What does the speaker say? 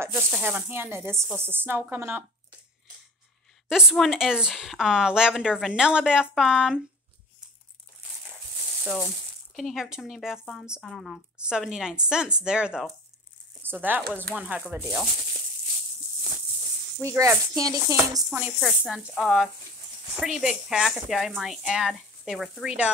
Just to have on hand. It is supposed to snow coming up. This one is Lavender Vanilla Bath Bomb. So, can you have too many bath bombs? I don't know. 79 cents there, though. So that was one heck of a deal. We grabbed candy canes, 20% off. Pretty big pack, if I might add. They were $3.